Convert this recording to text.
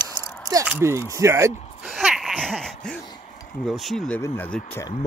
That being said, will she live another 10